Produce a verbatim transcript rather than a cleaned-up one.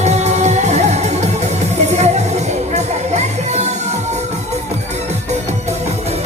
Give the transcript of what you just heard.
제가 여러분들 가까이 가세요.